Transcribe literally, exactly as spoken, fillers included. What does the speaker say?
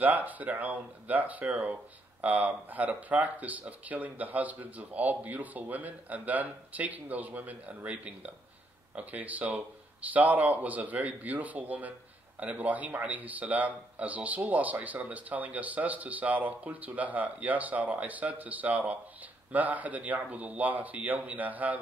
That Fir'aun, that Pharaoh, um, had a practice of killing the husbands of all beautiful women and then taking those women and raping them. Okay, so Sarah was a very beautiful woman, and Ibrahim alayhi salam, as Rasulullah sallallahu is telling us, says to Sarah, قُلْتُ لَهَا يَا Sarah, I said to Sarah, مَا أَحَدًا يَعْبُدُ اللَّهَ فِي يَوْمِنَا هَذَا.